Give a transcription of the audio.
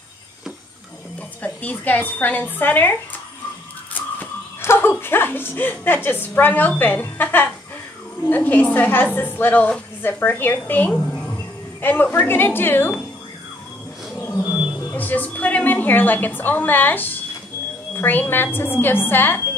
Let's put these guys front and center. Oh gosh, that just sprung open. Okay, so it has this little zipper here thing. And what we're gonna do is just put them in here like it's all mesh. Praying mantis gift set.